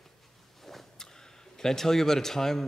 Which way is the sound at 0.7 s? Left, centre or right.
Centre.